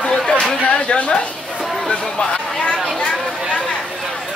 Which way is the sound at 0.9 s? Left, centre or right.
Left.